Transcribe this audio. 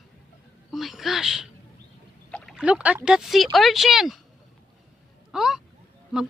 Oh my gosh. Look at that sea urchin. Oh, mag